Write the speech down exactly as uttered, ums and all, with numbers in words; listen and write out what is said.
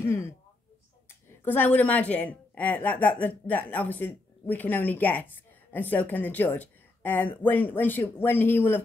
Because I would imagine uh, that, that, that, that obviously we can only guess, and so can the judge. Um, when, when she, when he will have